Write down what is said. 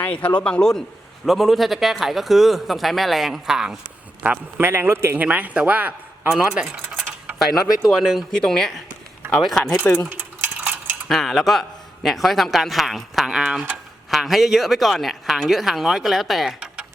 ถ้ารถบางรุ่น ถ้าจะแก้ไขก็คือต้องใช้แม่แรงถ่างครับ แม่แรงรถเก๋งเห็นไหมแต่ว่าเอาน็อตเนี่ย ใส่น็อตไว้ตัวหนึ่งที่ตรงเนี้ยเอาไว้ขันให้ตึง แล้วก็เนี่ยค่อยทำการถ่าง arm ถ่างให้เยอะๆไปก่อนเนี่ยถ่างเยอะถ่างน้อยก็แล้วแต่